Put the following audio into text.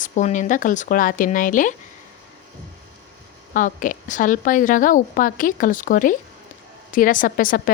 ಸ್ಪೂನಿಂದ ಕಲಿಸ್ಕೊಳತ್ತೀನಿ ಇಲ್ಲಿ. ಓಕೆ, ಸ್ವಲ್ಪ ಇದ್ರಾಗ ಉಪ್ಪು ಹಾಕಿ ಕಲಿಸ್ಕೋರಿ. ತೀರಾ ಸಪ್ಪೆ ಸಪ್ಪೆ.